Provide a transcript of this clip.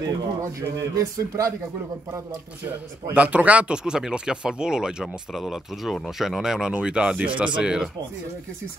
Con Bruno oggi ho messo in pratica quello che ho imparato l'altra sera. D'altro canto, scusami, lo schiaffo al volo l'hai già mostrato l'altro giorno, cioè non è una novità di stasera. Sì, perché si